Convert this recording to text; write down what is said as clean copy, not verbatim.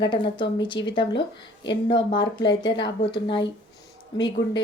సంఘటనతో మీ జీవితంలో ఎన్నో మార్పులు అయితే రాబోతున్నాయి. మీ గుండె.